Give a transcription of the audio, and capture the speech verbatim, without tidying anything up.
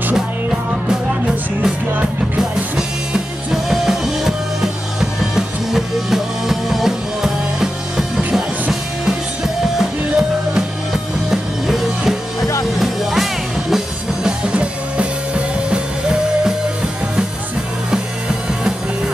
Try it on, but I know she's gone because she's the one to wait no more. Because she's fed up with it all. It's a bad day.